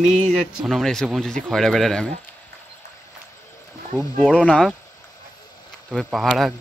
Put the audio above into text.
নিয়ে যাচ্ছি। এখন আমরা এসে পৌঁছেছি খয়রাবেড়া ড্যামে। খুব বড় না, তবে পাহারা।